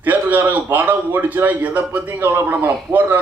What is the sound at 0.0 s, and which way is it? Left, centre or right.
A man's voice, right.